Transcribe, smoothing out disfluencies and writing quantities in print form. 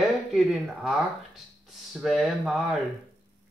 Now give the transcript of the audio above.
geht in 8 zweimal.